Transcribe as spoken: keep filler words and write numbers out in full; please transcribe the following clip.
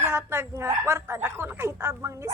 Gihatag nga kwarta, dako na kay tabang ni.